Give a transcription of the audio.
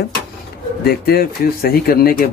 देखते हैं फ्यूज सही करने के।